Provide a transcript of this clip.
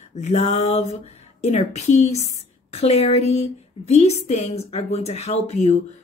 Love, inner peace, clarity. These things are going to help you.